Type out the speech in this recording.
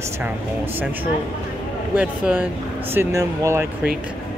Town Hall Central, Redfern, Sydenham, Wolli Creek,